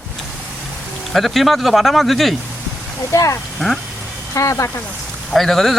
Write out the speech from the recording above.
এটা কি মাছ গো, বাটা মাছ দিচ্ছি? এটা? হ্যাঁ। হ্যাঁ, বাটা মাছ। এই দেখো।